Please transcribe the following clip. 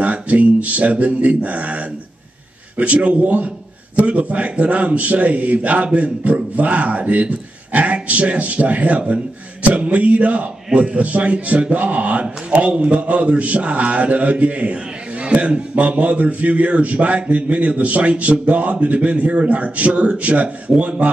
1979. But you know what? Through the fact that I'm saved, I've been provided access to heaven to meet up with the saints of God on the other side again. Then my mother a few years back, and many of the saints of God that have been here at our church, one by